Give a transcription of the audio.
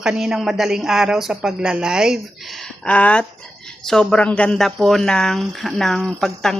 Kaninang madaling araw sa pagla-live at sobrang ganda po ng pagtanggap.